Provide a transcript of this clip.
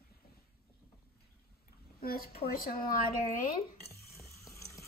Let's pour some water in.